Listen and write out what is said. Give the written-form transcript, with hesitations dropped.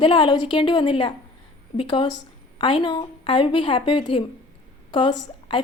ആലോചിക്കേണ്ടി വന്നില്ല. Because I know I will be happy with him. 'Cause I.